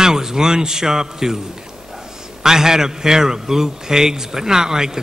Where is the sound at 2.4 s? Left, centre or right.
Centre.